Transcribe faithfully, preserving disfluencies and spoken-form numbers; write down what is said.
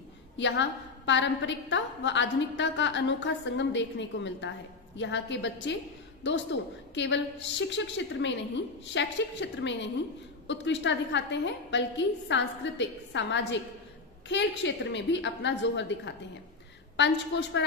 यहाँ पारंपरिकता व आधुनिकता का अनोखा संगम देखने को मिलता है। यहाँ के बच्चे दोस्तों केवल शिक्षक क्षेत्र में नहीं, शैक्षिक क्षेत्र में नहीं उत्कृष्टता दिखाते हैं, बल्कि सांस्कृतिक, सामाजिक, खेल क्षेत्र में भी अपना जोहर दिखाते हैं। पंचकोश पर।